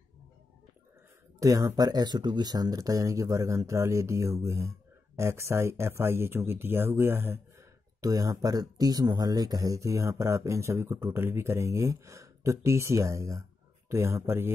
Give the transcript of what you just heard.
तो यहाँ पर SO2 की सांद्रता यानी कि वर्ग अंतराल ये दिए हुए हैं, XI FI ये चूँकि दिया हुआ है, तो यहाँ पर 30 मोहल्ले कहे थे, यहाँ पर आप इन सभी को टोटल भी करेंगे तो 30 ही आएगा। तो यहाँ पर ये।